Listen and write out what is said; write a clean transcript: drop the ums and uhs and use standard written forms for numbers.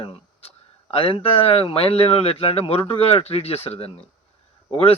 అదెంత మైండ్ లేని వాళ్ళు ఎట్లా అంటే మొరటుగా ట్రీట్ చేస్తారు దాన్ని. ఒకటే.